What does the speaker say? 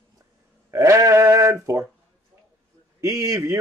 And 4. Eve, you